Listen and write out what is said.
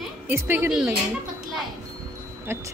इस पे क्यों नहीं लगी? पतला है। अच्छा।